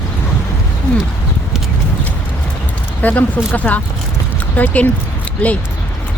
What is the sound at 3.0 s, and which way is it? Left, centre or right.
Speech, left.